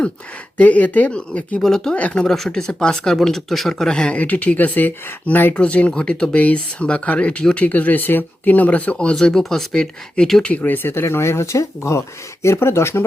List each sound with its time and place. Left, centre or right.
0.5 s speech: left
1.6 s speech: centre
2.0 s speech: left
2.2 s speech: centre; by 9.1 s left
9.1 s speech: centre
10.4 s speech: left